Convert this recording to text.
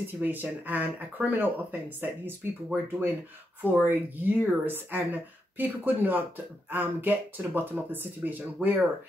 Situation and a criminal offense that these people were doing for years, and people could not get to the bottom of the situation where